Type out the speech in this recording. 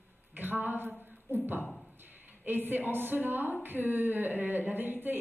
Grave ou pas. Et c'est en cela que la vérité.